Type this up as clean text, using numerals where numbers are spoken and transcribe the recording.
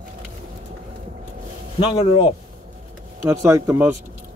Not good at all. That's like the most